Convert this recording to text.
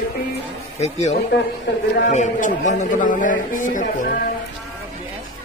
Kayak yo. Cuma nonton nangane skateboard.